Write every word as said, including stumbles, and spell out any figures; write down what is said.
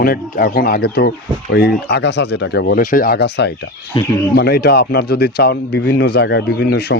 অনেক এখন আগে তো ওই আগাছা যেটাকে বলে সেই আগাছা এটা, মানে এটা আপনার যদি চান বিভিন্ন জায়গায় বিভিন্ন সময়।